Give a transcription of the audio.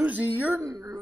Susie, you're